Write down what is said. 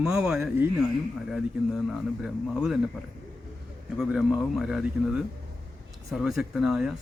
ബ്രഹ്മാവായ ഈ ഞാനും ആരാധിക്കുന്നതെന്നാണ് ബ്രഹ്മാവ് തന്നെ പറയുന്നത്. അപ്പോൾ ബ്രഹ്മാവും ആരാധിക്കുന്നത് സർവശക്തനായ